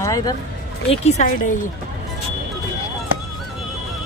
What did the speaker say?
इधर एक ही साइड है ये।